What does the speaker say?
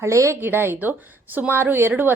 ಹಳೇ ಗಿಡ ಇದು. ಸುಮಾರು 2.